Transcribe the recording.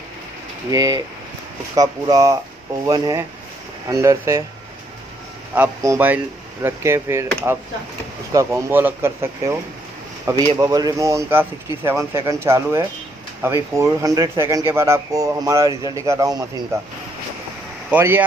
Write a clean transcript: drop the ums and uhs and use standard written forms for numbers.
ये उसका पूरा ओवन है, अंदर से आप मोबाइल रख के फिर आप उसका कॉम्बो अलग कर सकते हो। अभी ये बबल रिमूवर का 67 सेकंड चालू है। अभी 400 सेकंड के बाद आपको हमारा रिजल्ट दिखाता हूँ मशीन का। और ये।